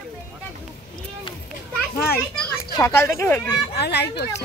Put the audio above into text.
ভাই সকাল থেকে হেভি। আর লাইক করছে।